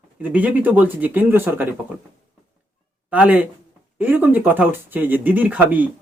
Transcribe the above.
কিন্তু বিজেপি তো বলছে যে কেন্দ্র সরকারের প্রকল্প। তাহলে এইরকম যে কথা উঠছে যে দিদির খাবি।